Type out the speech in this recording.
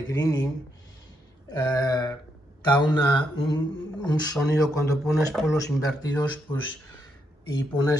Greening da un sonido cuando pones polos invertidos, pues, y pones